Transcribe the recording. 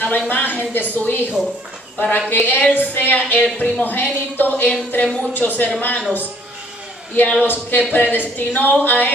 A la imagen de su Hijo, para que Él sea el primogénito entre muchos hermanos. Y a los que predestinó a